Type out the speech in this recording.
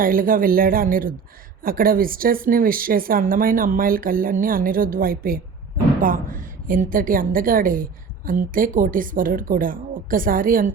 స్టైల్గా వెళ్ళాడు అనిరుద్. అక్కడ విజిటర్స్ని విష్ చేసే అందమైన అమ్మాయిల కళ్ళన్నీ అనిరుద్ వైపే. అబ్బా! ఎంతటి అందగాడే! అంతే కోటీశ్వరుడు కూడా. ఒక్కసారి అంటూ.